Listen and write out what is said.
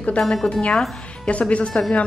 Danego dnia. Ja sobie zostawiłam.